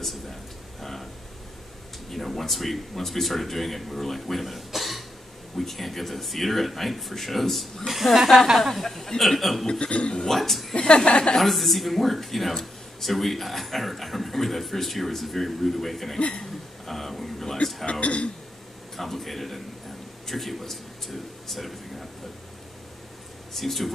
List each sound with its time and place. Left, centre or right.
0.0 s a sound: centre
2.0 s speech: centre
9.7 s a man's voice: left
10.2 s speech: centre
10.7 s a woman's voice: left
11.3 s speech: centre
16.8 s a sound: centre
18.0 s a man's voice: left
18.9 s a man's voice: centre
23.5 s speech: centre